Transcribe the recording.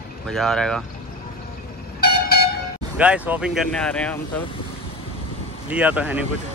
बाजार आएगा। Guys shopping करने आ रहे हैं हम सब, लिया तो है नहीं कुछ।